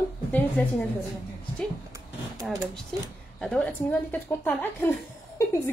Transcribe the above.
32000 ريال. شتي هذا، شتي هذا هو الاثمنه اللي كتكون طالعه.